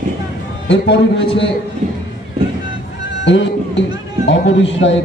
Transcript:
এরপরই রয়েছে এই অমরীশ রায়ের।